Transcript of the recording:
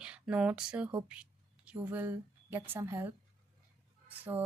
notes. Hope you will get some help. So.